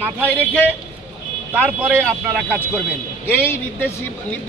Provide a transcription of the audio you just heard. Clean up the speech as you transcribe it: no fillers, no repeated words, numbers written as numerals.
মাথায় রেখে তারপরে আপনারা কাজ করবেন। এই নির্দেশ।